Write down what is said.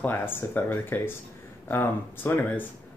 Class if that were the case. So anyways,